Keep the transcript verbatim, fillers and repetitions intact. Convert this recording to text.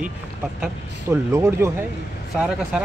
पत्थर, तो लोड जो है सारा का सारा।